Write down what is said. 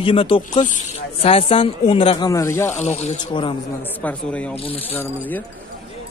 29 80 10 raqamlariga aloqaga chiqaveramiz mana Spark so'ragan obunachilarimizga.